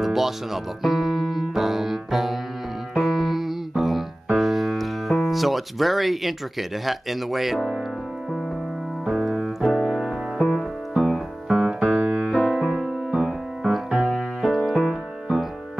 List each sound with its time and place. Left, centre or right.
0.0 s music: centre
6.9 s speech: centre
9.0 s piano: centre
10.4 s music: centre
11.8 s music: right
12.3 s keyboard: centre
12.6 s music: centre